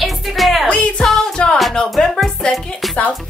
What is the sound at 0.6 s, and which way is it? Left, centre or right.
Music, left.